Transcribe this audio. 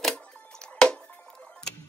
(no speech)